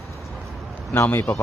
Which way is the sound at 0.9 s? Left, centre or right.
Left.